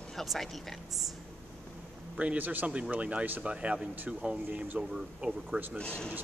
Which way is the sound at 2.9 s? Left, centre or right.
Right.